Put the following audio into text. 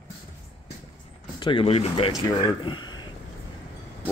Take a look at the backyard.